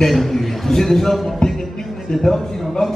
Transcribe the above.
Er zitten zelfs nog dingen nieuw in de doos die nog nooit.